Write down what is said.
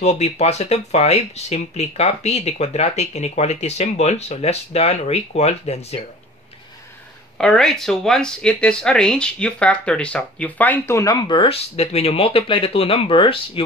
Will be positive 5. Simply copy the quadratic inequality symbol, so less than or equal than 0. Alright, so once it is arranged, you factor this out. You find two numbers that when you multiply the two numbers, you